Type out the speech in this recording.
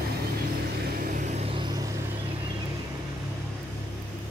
(no speech)